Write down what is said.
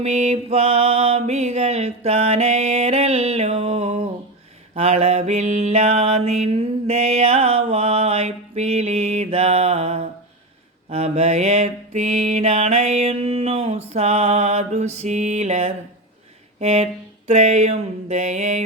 ഈ പാപികൾ തനയരല്ലോ. അളവില്ലാ നിന്ദയാ വായ്പിലിതാ അഭയത്തിനണയുന്നു സാധുശീലർ. എത്രയും ദയ.